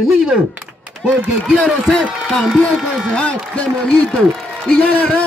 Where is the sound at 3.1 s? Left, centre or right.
Centre.